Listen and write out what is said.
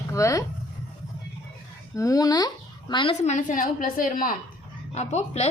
Equal மூணு minus minus என்ன ஆகும்? ப்ளஸ் ஆயிருமா? அப்போது ப்ளஸ்.